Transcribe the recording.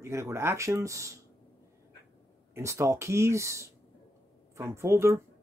You're going to go to Actions, Install Keys from folder.